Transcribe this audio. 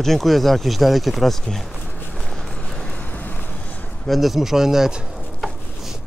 Dziękuję za jakieś dalekie traski. Będę zmuszony nawet.